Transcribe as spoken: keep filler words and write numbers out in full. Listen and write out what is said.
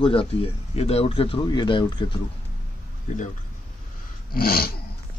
को जाती है, ये डायोड के थ्रू, ये डायोड के थ्रू, ये डायोड।